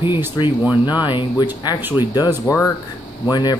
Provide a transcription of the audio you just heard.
P319, which actually does work whenever